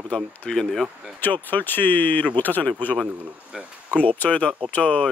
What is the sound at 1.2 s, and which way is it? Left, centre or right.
Speech, left.